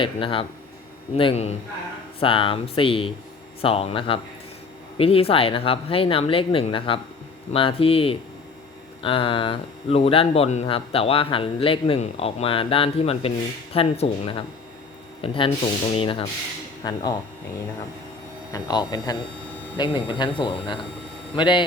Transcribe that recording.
นะครับ 1 3 4 2นะครับ วิธีใส่นะครับให้นำเลข1นะครับ มาที่ รูด้านบนนะครับ แต่ว่าหันเลข1ออกมาด้านที่มันเป็นแท่นสูงนะครับ เป็นแท่นสูงตรงนี้นะครับ หันออกอย่างนี้นะครับ หันออกเป็นแท่นเลข1เป็นแท่นสูงนะครับ ไม่ได้